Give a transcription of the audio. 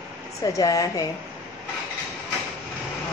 सजाया है।